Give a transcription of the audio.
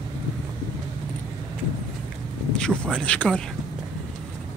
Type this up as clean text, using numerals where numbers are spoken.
شوفوا هالاشكال.